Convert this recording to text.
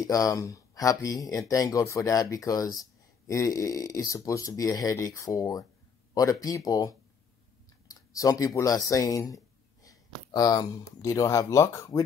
Happy and thank God for that, because it's supposed to be a headache for other people. Some people are saying they don't have luck with.